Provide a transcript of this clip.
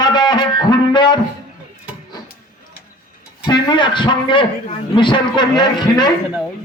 হোক খুরমার চিনি একসঙ্গে মিশেল করিয়ে খিলে।